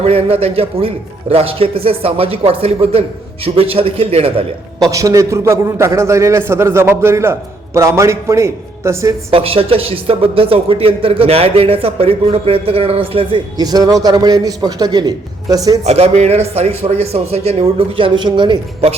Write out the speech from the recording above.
यांना त्यांच्या पुढील राजकीय तसेच सामाजिक वाटचालीबद्दल शुभेच्छा देखील देण्यात आल्या. पक्ष नेतृत्वाकडून टाकण्यात आलेल्या सदर जबाबदारीला प्रामाणिकपणे तसेच पक्षाच्या शिस्तबद्ध चौकटी अंतर्गत न्याय देण्याचा परिपूर्ण प्रयत्न करणार असल्याचे किसनराव तारमळे यांनी स्पष्ट केले. तसेच आगामी येणाऱ्या स्थानिक स्वराज्य संस्थांच्या निवडणुकीच्या अनुषंगाने पक्ष